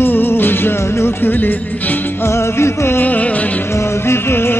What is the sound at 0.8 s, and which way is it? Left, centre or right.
Music, left.